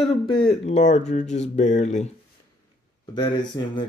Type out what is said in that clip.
Little bit larger, just barely. But that is him.